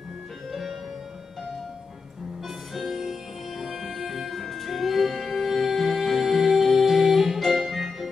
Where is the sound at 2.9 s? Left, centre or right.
Centre.